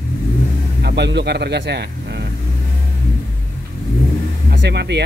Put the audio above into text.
Hafalin dulu karakter gasnya. Nah. AC mati ya.